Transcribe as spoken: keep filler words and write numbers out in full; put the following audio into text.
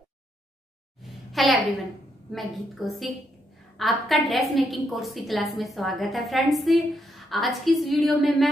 Hello everyone, मैं गीत कौशिक, आपका dress making course की क्लास में स्वागत है। फ्रेंड्स, आज की इस वीडियो में मैं